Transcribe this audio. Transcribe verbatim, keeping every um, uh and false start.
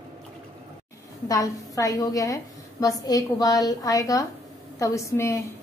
दाल fry हो गया है, बस एक उबाल आएगा तब इसमें।